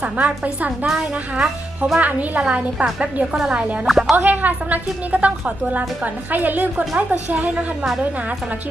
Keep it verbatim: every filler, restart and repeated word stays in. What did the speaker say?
สามารถไปสั่งได้นะคะ เพราะว่าอันนี้ละลายในปากแป๊บเดียวก็ละลายแล้วนะคะ โอเคค่ะสำหรับคลิปนี้ก็ต้องขอตัวลาไปก่อนนะคะ อย่าลืมกดไลค์กดแชร์ให้น้องธันวาด้วยนะสำหรับคลิป